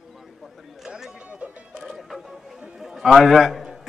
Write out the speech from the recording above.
और।